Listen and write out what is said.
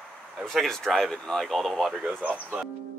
I wish I could just drive it and like all the water goes off, but.